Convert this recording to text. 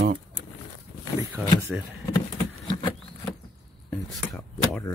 Because it's got water.